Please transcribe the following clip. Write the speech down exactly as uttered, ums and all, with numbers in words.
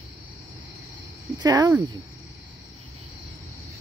I'm telling you.